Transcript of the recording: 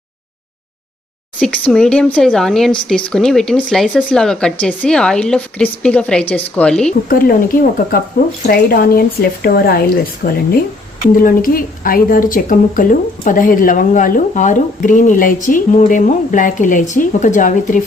6 medium size onions తీసుకుని వీటిని slices లాగా కట్ చేసి ఆయిల్లో క్రిస్పీగా ఫ్రై చేసుకోవాలి. కుక్కర్లోనికి ఒక cup fried onions left over oil వేసుకోవాలండి. ఇందులోనికి 5-6 చెక్క ముక్కలు, 15 లవంగాలు, 6 గ్రీన్ ఇలైచి, 3 బ్లాక్ ఇలైచి, ఒక జావిత్రి.